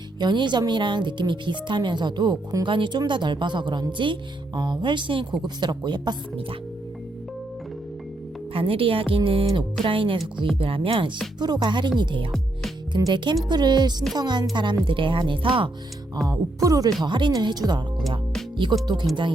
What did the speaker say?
연희점이랑 느낌이 비슷하면서도 공간이 좀 더 넓어서 그런지 훨씬 고급스럽고 예뻤습니다. 바늘이야기는 오프라인에서 구입을 하면 10%가 할인이 돼요. 근데 캠프를 신청한 사람들에 한해서 5%를 더 할인을 해주더라고요. 이것도 굉장히